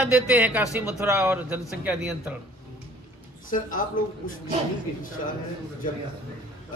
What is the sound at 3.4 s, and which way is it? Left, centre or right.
Speech, left.